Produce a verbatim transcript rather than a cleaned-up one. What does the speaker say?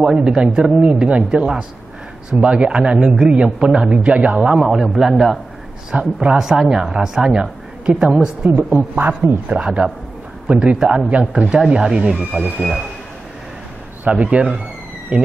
Ini dengan jernih, dengan jelas, sebagai anak negeri yang pernah dijajah lama oleh Belanda, rasanya, rasanya kita mesti berempati terhadap penderitaan yang terjadi hari ini di Palestina. Saya pikir.